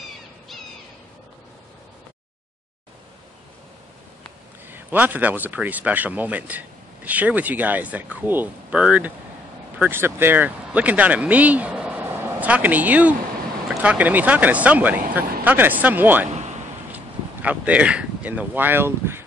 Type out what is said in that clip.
Well, I thought that was a pretty special moment to share with you guys. That cool bird perched up there, looking down at me, talking to you, or talking to me, talking to somebody, talking to someone out there in the wild.